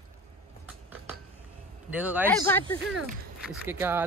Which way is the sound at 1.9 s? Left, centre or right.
Centre.